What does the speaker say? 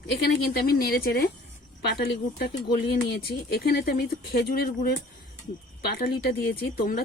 এখানে কিন্তু আমি নেড়ে চেড়ে পাটালি গুড়টাকে গলিয়ে নিয়েছি। এখানে তো আমি তো খেজুরের গুড়ের পাটালিটা দিয়েছি, তোমরা